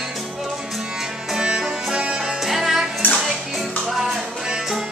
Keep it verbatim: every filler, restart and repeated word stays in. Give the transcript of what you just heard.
Beautiful, and I could make you fly away.